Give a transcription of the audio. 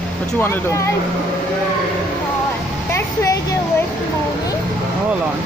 What you want to do? That's where get with mommy. Hold on.